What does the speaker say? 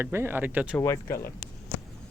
থাকবে। আরেকটা হচ্ছে হোয়াইট কালার।